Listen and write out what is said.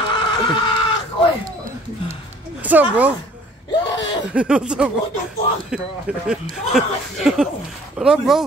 What's up, bro? What's up, bro? What the fuck? What up, bro?